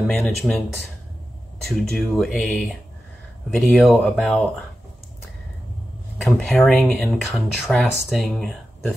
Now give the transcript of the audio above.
Management to do a video about comparing and contrasting the